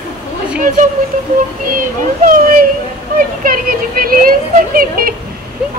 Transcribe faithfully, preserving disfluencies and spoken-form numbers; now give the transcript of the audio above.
Eles são muito fofinhos. Ai, ai, que carinha de feliz.